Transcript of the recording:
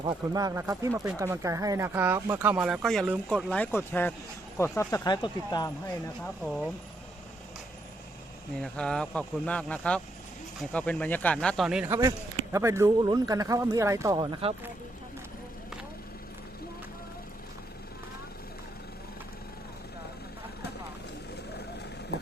ขอบคุณมากนะครับที่มาเป็นกำลังใจให้นะครับ เมื่อเข้ามาแล้วก็อย่าลืมกดไลค์กดแชร์กด Subscribe กดติดตามให้นะครับผม นี่นะครับขอบคุณมากนะครับ นี่ก็เป็นบรรยากาศณตอนนี้นะครับเอ๊ะแล้วไปดูลุ้นกันนะครับว่ามีอะไรต่อนะครับ